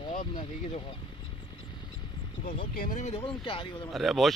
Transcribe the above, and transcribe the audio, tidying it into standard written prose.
अब ना देखिए, देखो ऊपर कैमरे में देखो तुम क्या आ रही हो। अरे बहुत।